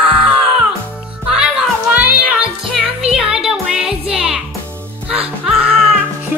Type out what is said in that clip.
I want one candy otherwise it. Ha ha.